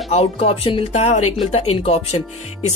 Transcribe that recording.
Out का option मिलता है और एक मिलता है इन का ऑप्शन।